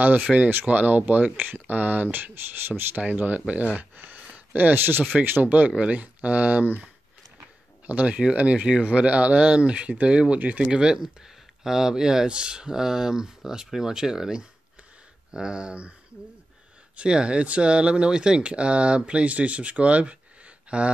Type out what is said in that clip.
The Phoenix, quite an old book, and some stains on it, but yeah, it's just a fictional book, really. I don't know if any of you have read it out there, and if you do, what do you think of it? But yeah, it's that's pretty much it, really. So yeah, it's let me know what you think. Please do subscribe.